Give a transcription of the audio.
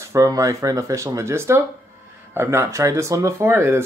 From my friend Official Majisto. I've not tried this one before. It is